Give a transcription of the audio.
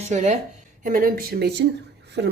Şöyle hemen ön pişirme için fırın.